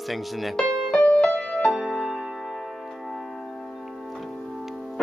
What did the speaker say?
Things in there.